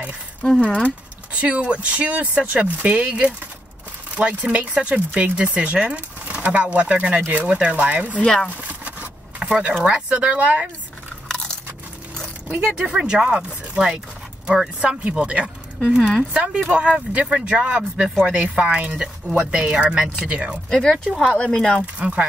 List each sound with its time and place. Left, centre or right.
1.3 s speech: right
8.2 s speech: centre
8.5 s a sound: right
9.4 s speech: centre
11.2 s crunch: centre
12.5 s speech: centre
20.7 s speech: centre
21.9 s speech: centre